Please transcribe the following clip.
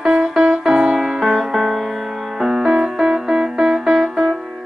(no speech)